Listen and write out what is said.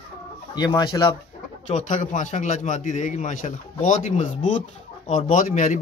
ये माशाल्लाह चौथा का पांचवा क्लच मादी देगी माशाल्लाह, बहुत ही मजबूत और बहुत ही म्यारी।